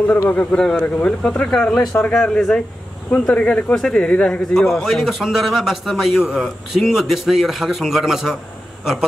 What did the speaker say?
सन्दर्भको कुरा गरेको मैले, पत्रकारलाई सरकारले चाहिँ कुन तरिकाले कसरी हेरिरहेको छ यो अहिलेको सन्दर्भमा? वास्तवमा यो सिङ्गो देश नै एउटा खालको सङ्कटमा छ।